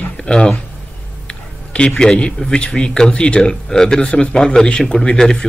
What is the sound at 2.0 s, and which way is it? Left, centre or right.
Speech, centre.